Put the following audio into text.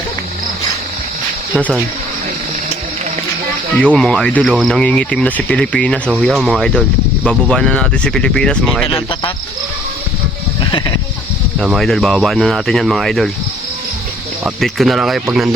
Nasaan? Yo, mga idol, oh, nangingitim na si Pilipinas, oh. Yo, mga idol. Bababa na natin si Pilipinas, mga idol. Tatak. Yan, mga idol, bababa na natin yan, mga idol. Update ko na lang kayo pag nandun.